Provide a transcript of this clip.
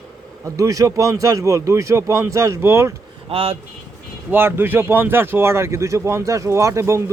250 volt, 250 volt watt, 250 watt আর কি, 250 watt এবং।